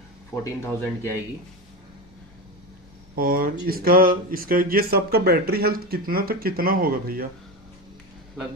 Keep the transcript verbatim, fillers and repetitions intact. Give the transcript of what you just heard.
Fourteen thousand की आएगी। और इसका इसका ये सबका बैटरी हेल्थ कितना तक कितना होगा भैया?